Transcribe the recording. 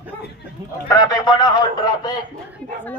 Traffic muna, hold traffic.